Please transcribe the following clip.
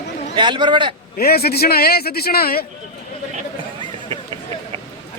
ಅಲ್ಲಿ ಬರಬೇಡ. ಏ ಸತೀಶಣ್ಣ, ಏ ಸತೀಶಣ್ಣ, ಏ.